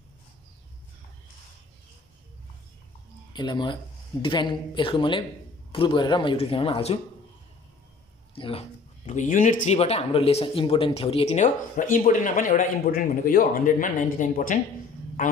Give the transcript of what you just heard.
यसलाई म डिफाइन, यसको मैले प्रुभ गरेर म युट्युब च्यानलमा हाल्छु। ल, युनिट 3बाट हाम्रो lesson important theory यति नै हो। र इम्पोर्टेन्टमा पनि एउटा इम्पोर्टेन्ट भनेको यो 100मा 99%।